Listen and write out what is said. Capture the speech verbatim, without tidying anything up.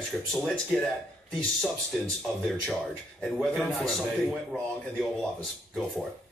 Script. So let's get at the substance of their charge and whether or not Go for it, baby. something Went wrong in the Oval Office. Go for it.